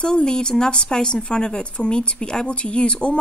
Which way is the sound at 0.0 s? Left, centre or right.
Centre.